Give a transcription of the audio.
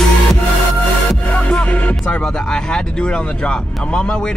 Sorry about that. I had to do it on the drop. I'm on my way